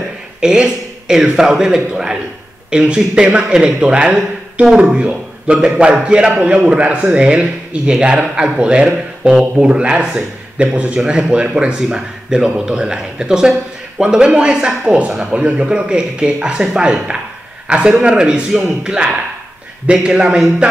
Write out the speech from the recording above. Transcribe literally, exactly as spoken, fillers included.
Es el fraude electoral, en un sistema electoral turbio, donde cualquiera podía burlarse de él y llegar al poder o burlarse de posiciones de poder por encima de los votos de la gente. Entonces, cuando vemos esas cosas, Napoleón, yo creo que, que hace falta hacer una revisión clara de que lamentablemente